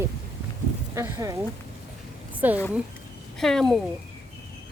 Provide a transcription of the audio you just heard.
อาหาร เสริม 5 หมู่